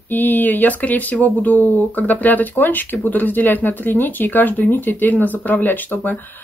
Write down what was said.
И я, скорее всего, буду, когда прятать кончики, буду разделять на три нити и каждую нить отдельно заправлять, чтобы